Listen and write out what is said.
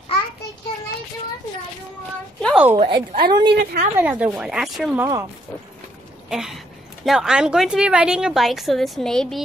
Ate, can I do another one? No, I don't even have another one. Ask your mom. Now, I'm going to be riding a bike, so this may be